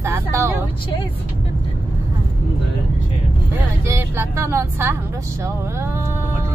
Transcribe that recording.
Tao bây giờ là tao non xa hẳn đó sầu.